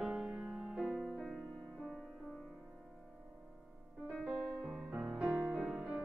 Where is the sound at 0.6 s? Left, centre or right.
Centre.